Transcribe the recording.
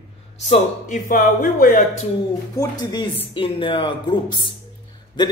So if we were to put these in groups, the